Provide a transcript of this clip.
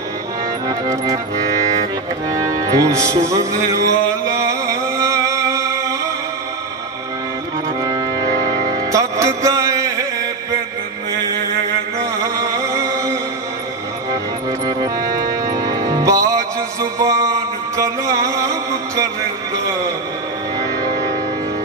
او سݨنے والا تکدا اے بن نینا، باجھ زبان کلام کریندا۔